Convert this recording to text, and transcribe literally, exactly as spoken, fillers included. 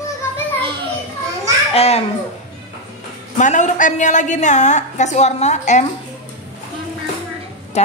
M. Mana huruf M-nya lagi, Nak? Kasih warna M.